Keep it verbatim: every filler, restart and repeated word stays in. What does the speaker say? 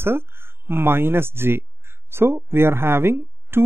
Minus j. So we are having two.